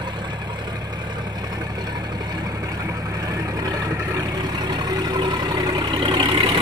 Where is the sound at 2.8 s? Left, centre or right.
Right.